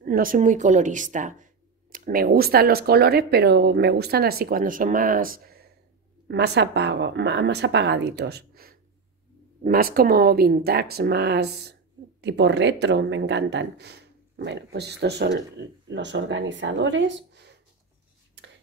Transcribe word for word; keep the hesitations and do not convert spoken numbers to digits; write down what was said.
No soy muy colorista. Me gustan los colores, pero me gustan así cuando son más, más, apago, más apagaditos. Más como vintage, más tipo retro, me encantan. Bueno, pues estos son los organizadores.